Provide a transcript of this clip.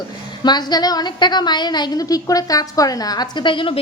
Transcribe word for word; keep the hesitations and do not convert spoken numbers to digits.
মাস গেলে অনেক টাকা মাইনে নেয়, কিন্তু ঠিক করে কাজ করে না। আজকে তাই জন্য।